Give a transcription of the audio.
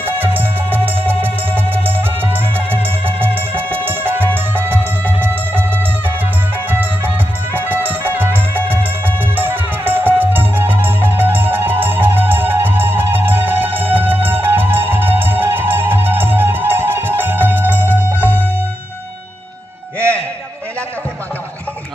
ये, एला कथे बाजा वाला।